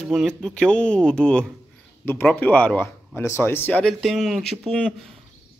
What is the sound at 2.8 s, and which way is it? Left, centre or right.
Speech, left.